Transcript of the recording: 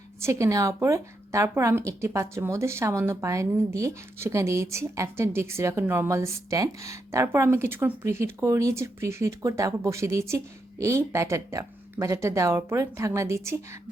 ছেঁকে নেওয়ার পরে তারপর আমি একটি পাত্রের মধ্যে সামান্য পানি দিয়ে সেখানে দিয়েছি একটা ডেক্সি রাখার নর্মাল স্ট্যান্ড। তারপর আমি কিছুক্ষণ প্রিহিট করে নিয়েছি। প্রিহিট করে তারপর বসিয়ে দিয়েছি এই ব্যাটারটা। ব্যাটারটা দেওয়ার পরে ঢাকনা দিচ্ছি।